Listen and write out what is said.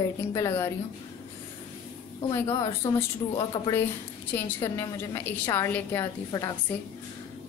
Editing पे लगा रही हूँ। Oh my God, so much to do. और कपड़े चेंज करने हैं मुझे। मैं एक शावर लेके आती हूँ फटाक से।